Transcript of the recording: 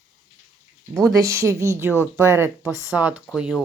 Буде ще відео перед посадкою.